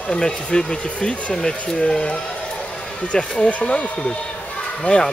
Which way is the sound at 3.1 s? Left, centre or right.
Left.